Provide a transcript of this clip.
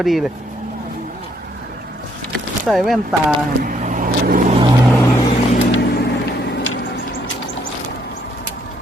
ดีเลย ใส่แว่นตา